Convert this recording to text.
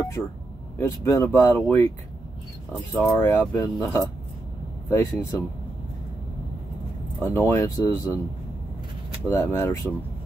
It's been about a week. I'm sorry, I've been facing some annoyances and, for that matter, some